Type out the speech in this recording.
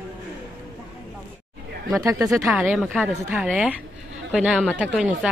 ꯃꯊꯛꯇꯁꯨ ꯊꯥꯔꯦ, ꯃꯈꯥꯗꯁꯨ ꯊꯥꯔꯦ꯫ ꯑꯩꯈꯣꯏꯅ ꯃꯊꯛꯇ ꯑꯣꯏꯅ꯫